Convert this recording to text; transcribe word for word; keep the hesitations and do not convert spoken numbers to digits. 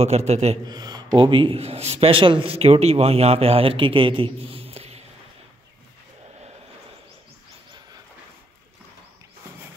करते थे, वो भी स्पेशल सिक्योरिटी वहाँ यहाँ पे हायर की गई थी।